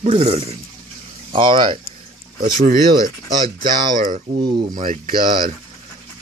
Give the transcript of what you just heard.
All right, let's reveal it. $1. Ooh, my God.